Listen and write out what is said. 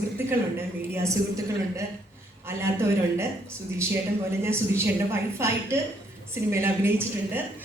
സുഹൃത്തുക്കളുണ്ട്, media സുഹൃത്തുക്കളുണ്ട്, അല്ലാത്തവരുണ്ട്. Sudheesh ചേട്ടൻ പോലെ ഞാൻ സുധീഷ് ചേട്ടന്റെ വൈഫായിട്ട് സിനിമയിൽ അഭിനയിച്ചിട്ടുണ്ട്.